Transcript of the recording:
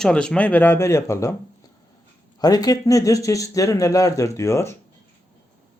Çalışmayı beraber yapalım. Hareket nedir? Çeşitleri nelerdir diyor.